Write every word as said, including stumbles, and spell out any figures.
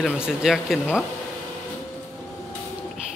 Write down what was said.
Message එකක් එනවා.